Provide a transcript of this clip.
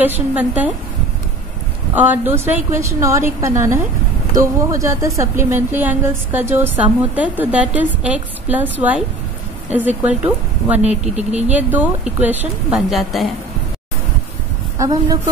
Equation बनता है और दूसरा इक्वेशन और एक बनाना है तो वो हो जाता है सप्लीमेंट्री एंगल्स का जो सम होता है, तो that is x plus y is equal to 180 degree. ये दो इक्वेशन बन जाता है। अब हम लोग को।